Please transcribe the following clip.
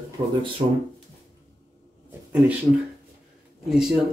Products from Elysian.